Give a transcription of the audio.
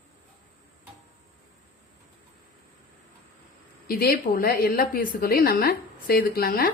இதே போல எல்லா பீஸுகளையும் நம்ம செய்துக்கலாங்க.